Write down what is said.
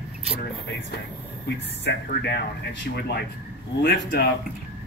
Put her in the basement. We'd set her down, and she would like lift up.